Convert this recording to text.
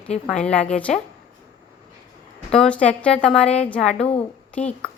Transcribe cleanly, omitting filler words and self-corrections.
એટલી ફાઇન લાગે છે. તો ટેક્સચર તમારે જાડું, થીક.